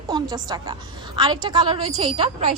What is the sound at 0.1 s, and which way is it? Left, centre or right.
A woman's voice, centre.